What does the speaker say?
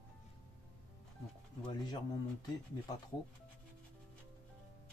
Donc on va légèrement monter, mais pas trop.